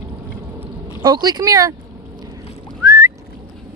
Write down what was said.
Oakley, come here.